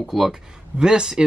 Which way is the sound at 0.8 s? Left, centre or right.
Centre.